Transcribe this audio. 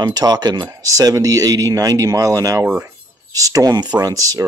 I'm talking 70, 80, 90 mile an hour storm fronts.